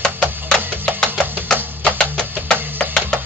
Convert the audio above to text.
(no speech)